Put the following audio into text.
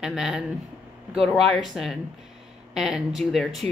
And then go to Ryerson and do their 2